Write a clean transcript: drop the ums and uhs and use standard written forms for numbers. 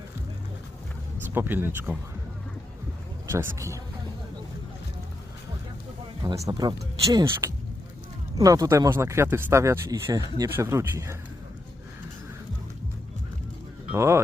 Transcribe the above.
Z popielniczką. Czeski. Ale jest naprawdę ciężki. No tutaj można kwiaty wstawiać i się nie przewróci. O,